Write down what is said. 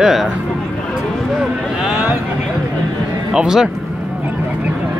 Yeah. Officer?